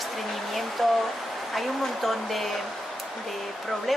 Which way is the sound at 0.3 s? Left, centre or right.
Centre.